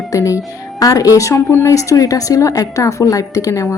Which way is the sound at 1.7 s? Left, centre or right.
Left.